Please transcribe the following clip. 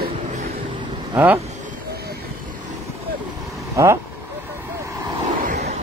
Ha? Ha?